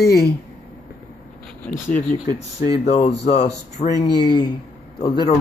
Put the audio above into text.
Let me see if you could see those stringy, those little